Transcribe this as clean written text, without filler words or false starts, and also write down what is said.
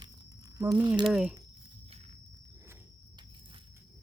บ่มีเลย